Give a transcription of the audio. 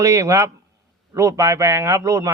รีบครับ รูดปลายแปรงครับรูดมา